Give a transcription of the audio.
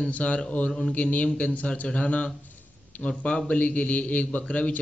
अनुसार और उनके नियम के अनुसार चढ़ाना, और पाप बलि के लिए एक बकरा भी।